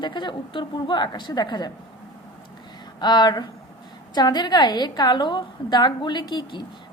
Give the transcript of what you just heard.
দেখা যায়? উত্তর পূর্ব আকাশে দেখা যায়। আর চাঁদের গায়ে কালো দাগগুলি কি কি?